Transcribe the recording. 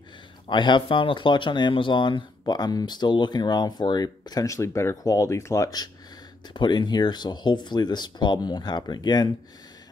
I have found a clutch on Amazon, but I'm still looking around for a potentially better quality clutch to put in here, so hopefully this problem won't happen again.